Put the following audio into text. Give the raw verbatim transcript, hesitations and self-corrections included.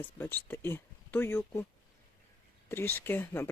Ось бачите, і ту юку трішки набрала.